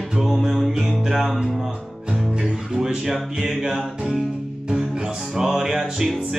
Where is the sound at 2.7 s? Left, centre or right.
Centre.